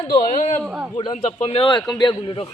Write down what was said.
દોયો ને બુડમ ચપ્પલ મેળો એકમ બે ગુલેટો.